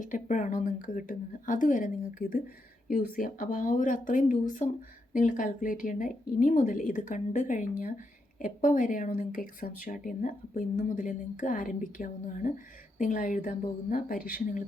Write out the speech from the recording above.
എപ്പോഴാണോ നിങ്ങൾക്ക് കിട്ടുന്നത് അതുവരെ നിങ്ങൾക്കിത് യൂസ് ചെയ്യാം. അപ്പോൾ ആ ഒരു അത്രയും ദിവസം നിങ്ങൾ കാൽക്കുലേറ്റ് ചെയ്യേണ്ട. ഇനി മുതൽ ഇത് കണ്ടു കഴിഞ്ഞാൽ എപ്പോൾ വരെയാണോ നിങ്ങൾക്ക് എക്സാം സ്റ്റാർട്ട് ചെയ്യുന്നത്, അപ്പോൾ ഇന്ന് മുതലേ നിങ്ങൾക്ക് ആരംഭിക്കാവുന്നതാണ്. നിങ്ങൾ എഴുതാൻ പോകുന്ന പരീക്ഷ നിങ്ങൾ.